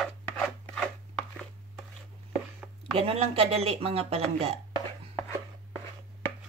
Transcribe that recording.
Ganun lang kadali mga palangga.